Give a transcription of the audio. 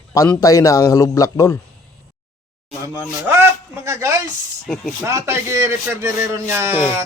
Pantay na ang hollow block, dol. Up, mga guys! Natay gi-repair diri ron nga.